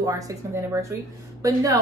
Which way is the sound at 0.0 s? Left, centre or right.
Centre.